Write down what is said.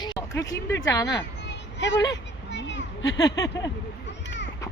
그렇게 힘들지 않아. 해볼래?